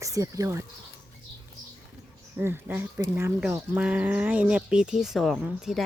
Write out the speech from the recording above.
เสียบยอด ได้เป็นน้ำดอกไม้เนี่ยปีที่สองที่ได้